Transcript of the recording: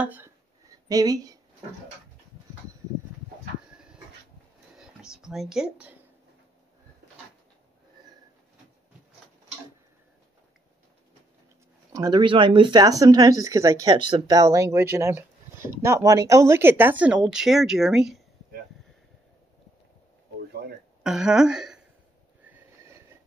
Maybe. There's a blanket. The reason why I move fast sometimes is because I catch some foul language and I'm not wanting... Oh, look at that's an old chair, Jeremy. Yeah. Old recliner. Uh-huh.